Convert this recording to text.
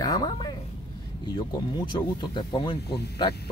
Llámame. Y yo con mucho gusto te pongo en contacto.